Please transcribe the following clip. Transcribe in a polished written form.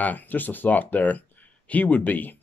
Just a thought there. He would be.